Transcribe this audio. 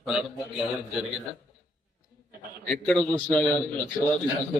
ప్రారంభం కావడం జరిగింది. ఎక్కడ చూసినా కానీ లక్షలాది సంఖ్యలో.